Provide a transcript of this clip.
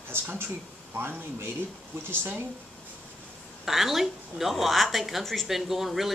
Has country finally made it, would you say? Finally? No, I think country's been going really